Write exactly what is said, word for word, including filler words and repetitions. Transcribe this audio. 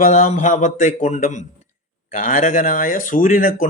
ഒൻപതാം ഭാവത്തെ കൊണ്ടും കാരകനായ സൂര്യനെ കൊണ്ടും.